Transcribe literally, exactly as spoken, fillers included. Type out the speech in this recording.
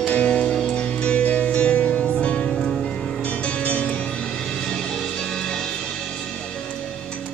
(no speech)